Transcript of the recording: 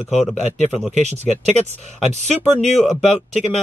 The code at different locations to get tickets. I'm super new about Ticketmaster.